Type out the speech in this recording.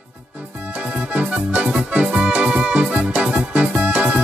(no speech)